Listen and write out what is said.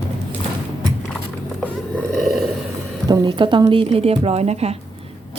ตรงนี้ก็ต้องรีดให้เรียบร้อยนะคะ